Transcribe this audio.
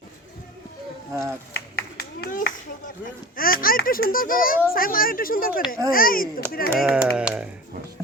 আর একটু সুন্দর করে সাইম, আর একটু সুন্দর করে। এই তো। হ্যাঁ।